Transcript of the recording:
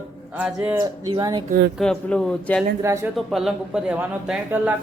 આજે દીવાને પેલું ચેલેન્જ રાખ્યો તો પલંગ ઉપર રહેવાનો 3 કલાક.